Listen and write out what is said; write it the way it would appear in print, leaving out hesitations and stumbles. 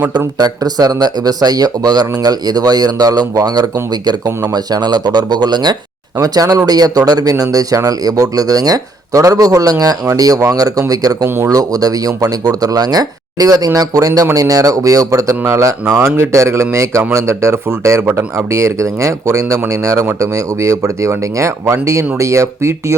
மற்றும் டிராக்டர் சார்ந்த விவசாய உபகரணங்கள் எதுவாக இருந்தாலும் வாங்கறக்கும் விற்கிறக்கும் நம்ம சேனலை தொடர்பு கொள்ளுங்க. நம்ம சேனலுடைய தொடர்பின் வந்து சேனல் எபோட்டில் இருக்குதுங்க. தொடர்பு கொள்ளுங்க. வண்டியை வாங்கறக்கும் விற்கிறக்கும் முழு உதவியும் பண்ணி கொடுத்துடலாங்க. வண்டி பார்த்தீங்கன்னா குறைந்த மணி நேரம் உபயோகப்படுத்துறதுனால நான்கு டயர்களுமே கமலந்த tyre, full tyre button அப்படியே இருக்குதுங்க. குறைந்த மணி நேரம் மட்டுமே உபயோகப்படுத்திய வண்டிங்க. வண்டியினுடைய பிடிஓ.